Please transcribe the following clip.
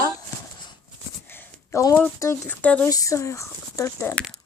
영어로 뜰 때도 있어요. 어떨 때는.